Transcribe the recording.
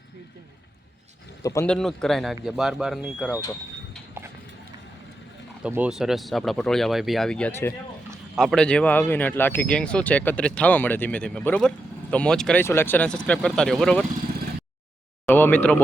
તો 15નું જ કરાવી નાખજે, 12 12 નહીં કરાવતો. તો બહુ સરસ, આપણા પટોળિયા ભાઈ બી આવી ગયા છે. આપણે જેવા આવીને એટલે આખી ગેંગ શું છે, એકત્રિત થવા મળે ધીમે ધીમે, બરોબર? તો મોજ કરાવીશું. લાઈક અને સબસ્ક્રાઈબ કરતા રહ્યો, બરોબર? તો મિત્રો.